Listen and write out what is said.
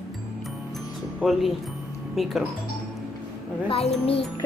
Su poli micro. A ver. Polimicro.